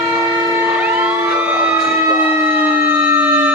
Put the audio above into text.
เพราะเราคิดว่า